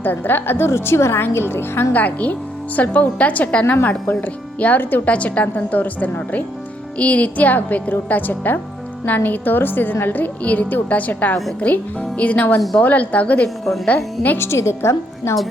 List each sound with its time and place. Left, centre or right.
0.0 s a woman's voice: left
1.9 s a woman's voice: left
5.0 s a woman's voice: left
14.3 s a woman's voice: left